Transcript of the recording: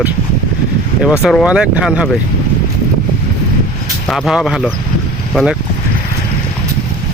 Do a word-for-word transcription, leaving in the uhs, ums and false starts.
এবছর অনেক ধান হবে, আবহাওয়া ভালো অনেক।